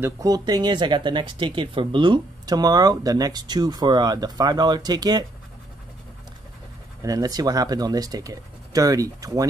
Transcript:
The cool thing is I got the next ticket for blue tomorrow, the next two for the $5 ticket. And then let's see what happens on this ticket. 30, 20.